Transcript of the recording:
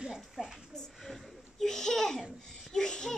Friends. You hear him. You hear.